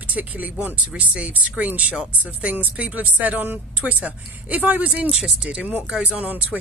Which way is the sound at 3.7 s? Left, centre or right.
Right.